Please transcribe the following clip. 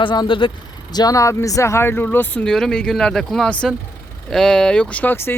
Kazandırdık. Can abimize hayırlı uğurlu olsun diyorum. İyi günlerde kullansın. Yokuş kalk.